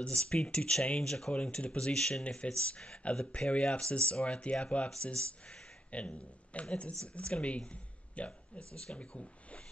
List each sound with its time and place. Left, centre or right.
0.0 s speech: left
1.0 s speech: centre
1.3 s a man's voice: left